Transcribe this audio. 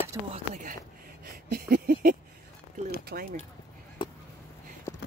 Have to walk like a little climber.